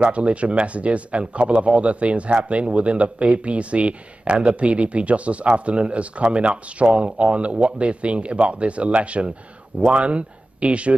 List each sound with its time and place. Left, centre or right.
0.0 s speech: right